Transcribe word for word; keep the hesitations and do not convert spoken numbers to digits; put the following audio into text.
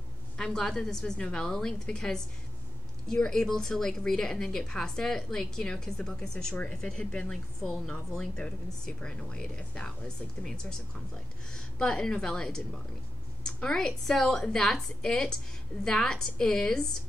I'm glad that this was novella length because you were able to like read it and then get past it, like, you know, because the book is so short. If it had been like full novel length, I would have been super annoyed if that was like the main source of conflict. But in a novella, it didn't bother me. All right, so that's it. That is